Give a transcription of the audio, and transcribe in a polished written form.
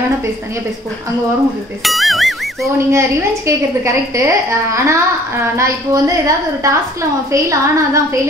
வேணா பேசு, தனியாக பேசு, அங்கே வரும் போய் பேசு. ஸோ நீங்கள் ரிவெஞ்ச் கேட்குறது கரெக்டு. ஆனால் நான் இப்போ வந்து ஏதாவது ஒரு டாஸ்கில் அவன் ஃபெயில் ஆனாதான், ஃபெயில்.